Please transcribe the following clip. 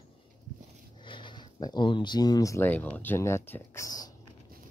My own jeans label, Genetics.